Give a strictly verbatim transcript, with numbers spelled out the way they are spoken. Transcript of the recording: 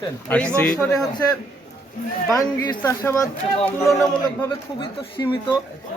এই আসছি। বছরে হচ্ছে বাঙ্গির চাষাবাদ তুলনামূলকভাবে খুবই তো সীমিত।